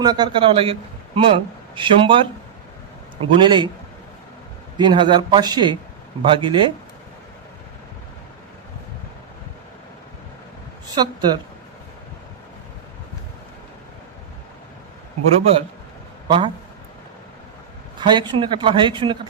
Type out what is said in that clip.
गुणाकार करावा लागेल. मग 100 गुणिले 3500 भागिले 70 बरोबर. पहा, हा एक शून्य कटला, हा एक शून्य कटला.